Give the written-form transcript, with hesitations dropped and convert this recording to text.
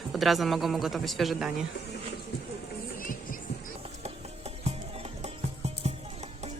Od razu mogą ugotować świeże danie.